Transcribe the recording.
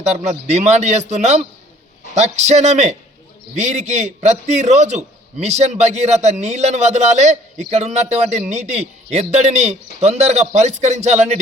తరఫున డిమాండ్ చేస్తున్నాం. తక్షణమే వీరికి ప్రతిరోజు మిషన్ భగీరథ నీళ్లను వదలాలి. ఇక్కడ ఉన్నటువంటి నీటి ఎద్దడిని తొందరగా పరిష్కరించాలని.